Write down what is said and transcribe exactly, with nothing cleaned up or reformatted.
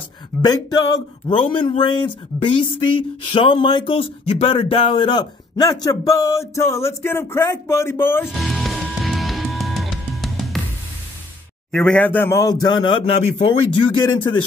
Big Dog, Roman Reigns, Beastie, Shawn Michaels, you better dial it up. Not your boy toy. Let's get them cracked, buddy boys. Here we have them all done up. Now, before we do get into the